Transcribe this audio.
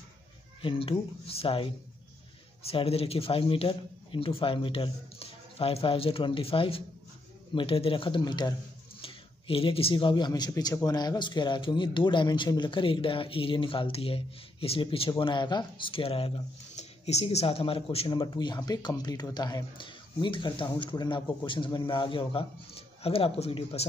into side, side दे रखिए 5 metre into 5 metre, 5 5 25 metre दे रखा तो मीटर। एरिया किसी का भी हमेशा पीछे कौन आएगा, स्क्वायर आएगा, क्योंकि दो डायमेंशन मिलकर एक एरिया निकालती है, इसलिए पीछे कौन आएगा, स्क्वायर आएगा। इसी के साथ हमारा क्वेश्चन नंबर 2 यहाँ पे कंप्लीट होता है। उम्मीद करता हूँ स्टूडेंट आपको क्वेश्चन समझ में आ गया होगा। अगर आपको वीडियो पसंद